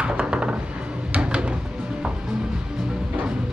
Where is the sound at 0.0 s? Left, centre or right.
Right.